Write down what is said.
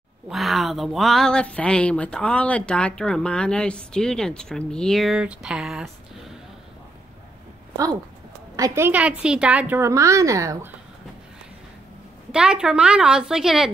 Wow, the Wall of Fame with all of Dr. Romano's students from years past. Oh, I think I'd see Dr. Romano. Dr. Romano, I was looking at